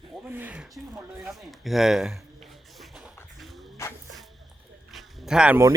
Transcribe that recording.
โอ้มันมีชื่อหมดเลยครับนี่ ใช่ ถ้าอ่านหมด